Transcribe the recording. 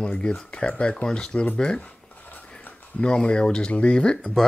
I'm going to get the cap back on just a little bit. Normally I would just leave it, but